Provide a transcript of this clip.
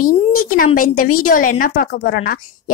இன்னைக்கு நம்ம இந்த வீடியோவில் என்ன பார்க்க போறோம்னா,